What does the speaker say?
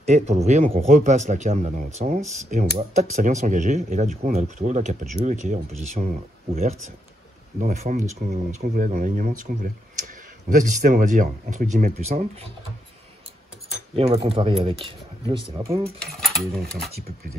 Et pour l'ouvrir, donc on repasse la came là dans l'autre sens, et on voit, tac, ça vient s'engager. Et là, du coup, on a le couteau là qui n'a pas de jeu et qui est en position ouverte, dans la forme de ce qu'on voulait, dans l'alignement de ce qu'on voulait. Donc ça, c'est le système, on va dire, entre guillemets, le plus simple. Et on va comparer avec le système à pompe, qui est donc un petit peu plus